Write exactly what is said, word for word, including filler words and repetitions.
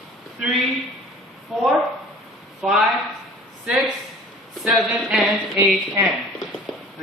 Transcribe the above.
Three, four, five, six, seven, and eight, and.